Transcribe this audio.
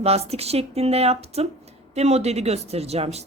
Lastik şeklinde yaptım ve modeli göstereceğim.